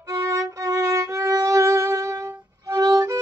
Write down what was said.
(no speech)